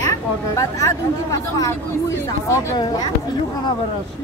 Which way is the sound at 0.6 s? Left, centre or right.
Left.